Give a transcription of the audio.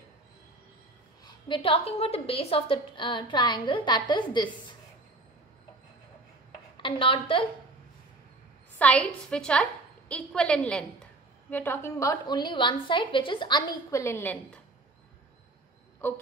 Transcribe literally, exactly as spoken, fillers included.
We are talking about the base of the uh, triangle, that is this, and not the sides which are equal in length. We are talking about only one side which is unequal in length. Okay.